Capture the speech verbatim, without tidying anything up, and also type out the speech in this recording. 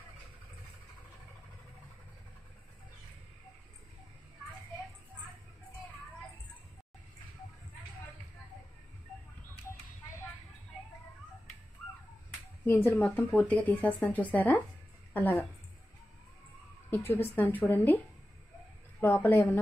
గింజలు మొత్తం పూర్తిగా తీసేస్తాను చూసారా, అలాగా మీకు చూపిస్తాను చూడండి. లోపల ఏమన్నా